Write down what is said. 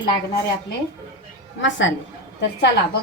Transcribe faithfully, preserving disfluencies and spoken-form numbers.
लागणारे आपले मसाले. तर चला बघ.